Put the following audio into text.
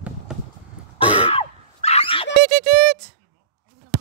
Tut, tut, tut.